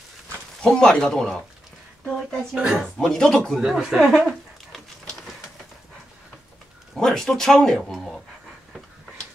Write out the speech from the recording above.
ほんまありがとうな。どういたしまして。もう二度と来んな。お前ら人ちゃうねん、ほんま。